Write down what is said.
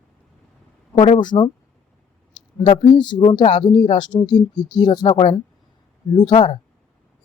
পরের প্রশ্ন, the Prince গ্রন্থে আধুনিক রাষ্ট্রনীতির ভিত্তি রচনা করেন লুথার।